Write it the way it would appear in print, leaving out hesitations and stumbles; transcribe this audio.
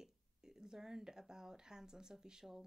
Learned about Hans and Sophie Scholl.